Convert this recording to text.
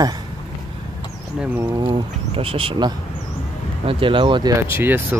Này mù cho sẽ nó chỉ là thì chỉ Giêsu.